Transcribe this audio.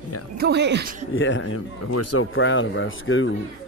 Yeah. Go ahead. Yeah, and we're so proud of our school.